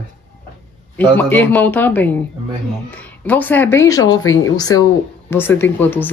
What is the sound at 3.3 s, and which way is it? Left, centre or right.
Speech, centre.